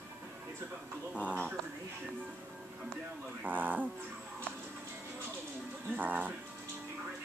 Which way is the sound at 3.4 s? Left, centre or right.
Right.